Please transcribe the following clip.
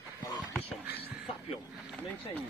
Ale dyszą, sapią, zmęczeni.